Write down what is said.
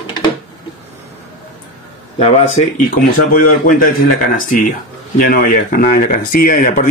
La base, y como se ha podido dar cuenta, esta es la canastilla. Ya no hay nada en la canastilla. En la parte